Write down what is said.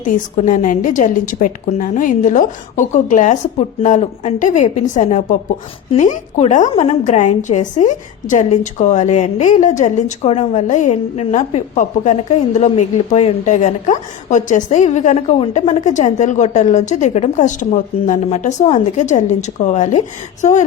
తీసుకున్నానండి, జల్లించి పెట్టుకున్నాను. ఇందులో ఒక గ్లాసు పుట్నాలు అంటే వేపిన శనగపప్పుని కూడా మనం గ్రైండ్ చేసి జల్లించుకోవాలి అండి. ఇలా జల్లించుకోవడం వల్ల ఏమన్నా పప్పు కనుక ఇందులో మిగిలిపోయి ఉంటే కనుక వచ్చేస్తాయి. ఇవి కనుక ఉంటే మనకి జంతికల గొట్టంలోంచి దిగడం కష్టమవుతుంది అనమాట. సో అందుకే జల్లించుకోవాలి. సో